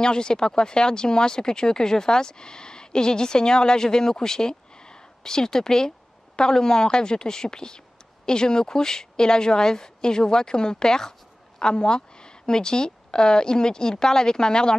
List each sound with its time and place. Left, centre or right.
0.0 s a woman's voice: left
11.6 s a woman's voice: left